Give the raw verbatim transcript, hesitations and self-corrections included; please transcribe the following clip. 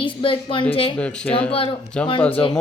Disc brake પણ છે. Disc brake છે. જમ્પર. જમ્પર જો.